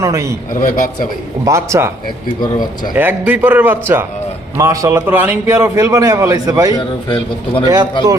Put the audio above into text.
নেই। আরে ভাই, বাচ্চা ভাই। বাচ্চা? এক দুই পরের বাচ্চা। এক দুই পরের বাচ্চা। হ্যাঁ। মাশাআল্লাহ, তো রানিং পেয়ারও ফেল বানিয়ে ফেলাইছে ভাই। ফেল বর্তমানে। এত।